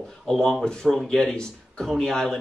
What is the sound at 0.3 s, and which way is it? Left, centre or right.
Speech, centre.